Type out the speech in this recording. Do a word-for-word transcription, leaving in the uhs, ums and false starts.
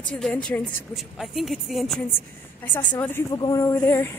To the entrance, which I think it's the entrance. I saw some other people going over there.